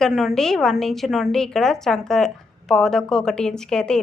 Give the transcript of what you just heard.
ఇక్కడ నుండి 1 ఇంచ్ నుండి ఇక్కడ చంక పావుతక్కువ 1 ఇంచుకి అయితే.